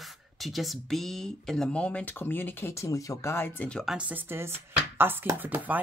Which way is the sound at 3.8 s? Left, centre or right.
Centre.